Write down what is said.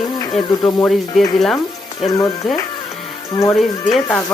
এ দুটো মরিচ দিয়ে দিলাম এর মধ্যে। মরিচ দিয়ে তারপর।